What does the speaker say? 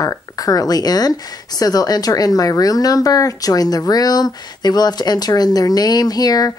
currently in. So they'll enter in my room number, join the room. They will have to enter in their name here.